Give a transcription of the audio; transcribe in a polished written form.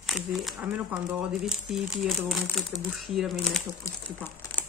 Così almeno quando ho dei vestiti io devo uscire, mi metto questi qua.